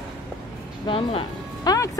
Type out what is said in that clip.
Vamos lá. Ah, que